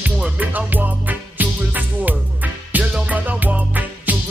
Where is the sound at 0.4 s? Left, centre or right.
Right.